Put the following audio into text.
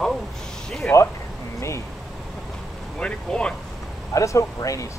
Oh shit. Fuck me. 20 points. I just hope Rainy.